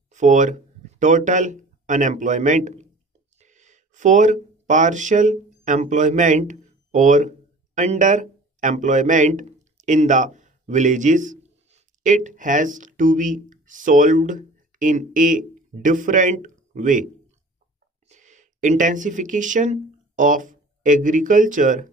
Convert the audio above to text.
For total unemployment. For partial employment or underemployment in the villages, it has to be solved in a different way. Intensification of agriculture.